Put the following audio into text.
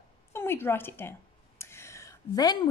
And we'd write it down. Then